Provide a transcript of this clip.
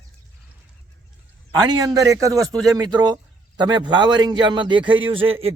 આની અંદર એક જ વસ્તુ છે મિત્રો, તમે ફ્લાવરિંગ જે આમાં દેખાઈ રહ્યું છે એ.